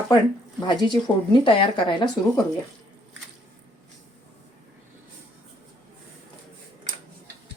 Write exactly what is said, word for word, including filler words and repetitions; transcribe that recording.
आपण भाजीची फोडणी तयार करायला सुरू करूया.